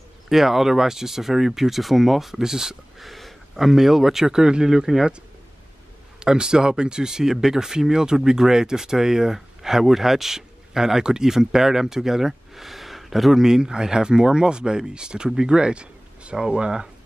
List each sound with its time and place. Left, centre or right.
0.3 s speech: centre
3.0 s speech: centre
6.1 s speech: centre
13.5 s speech: centre